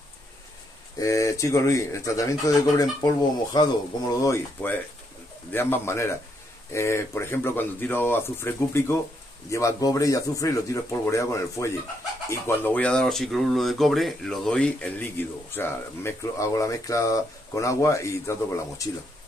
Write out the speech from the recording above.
Chico Luis, el tratamiento de cobre en polvo mojado, ¿cómo lo doy? Pues de ambas maneras. Por ejemplo, cuando tiro azufre cúprico, lleva cobre y azufre y lo tiro espolvoreado con el fuelle. Y cuando voy a dar oxicloruro de cobre, lo doy en líquido. O sea, hago la mezcla con agua y trato con la mochila.